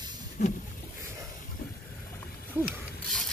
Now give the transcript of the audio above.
Whew.